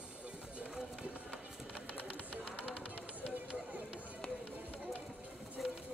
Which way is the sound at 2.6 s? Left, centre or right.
Right.